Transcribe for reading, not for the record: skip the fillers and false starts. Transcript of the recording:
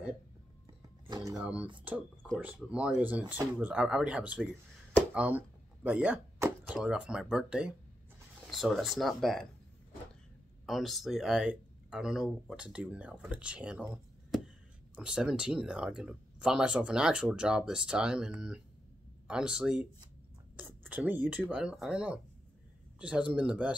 And Toad, of course. But Mario's in it too, because I already have his figure. But yeah, that's all I got for my birthday. So that's not bad. Honestly, I don't know what to do now for the channel. I'm 17 now. I gotta find myself an actual job this time, and honestly, to me, YouTube, I don't know. It just hasn't been the best.